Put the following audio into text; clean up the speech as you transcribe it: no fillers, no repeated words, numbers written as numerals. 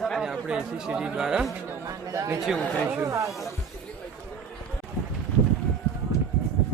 અને આપણે એસી સીડી દ્વારા નીચે ઉતરીશું.